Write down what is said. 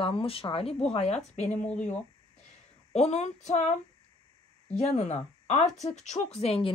Hali bu hayat benim oluyor. Onun tam yanına artık çok zengin.